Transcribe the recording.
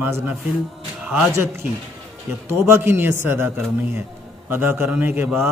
नफिल हाजत की या तौबा की नीयत से अदा करनी है। अदा करने के बाद।